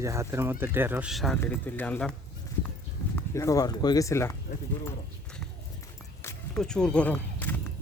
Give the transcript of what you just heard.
যে হাতের মধ্যে ঢেঁড়স শাক এটি তুলে আনলাম। কি খবর, কই গেছিলাম? প্রচুর গরম।